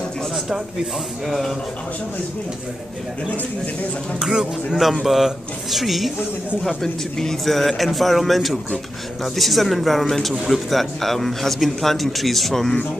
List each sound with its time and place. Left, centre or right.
4.2 s speech: centre
5.0 s a man's voice: centre
6.8 s a man's voice: centre